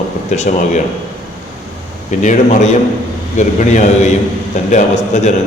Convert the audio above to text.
പ്രത്യക്ഷമാകുകയാണ്. പിന്നീട് മറിയം ഗർഭിണിയാകുകയും തന്റെ അവസ്ഥ.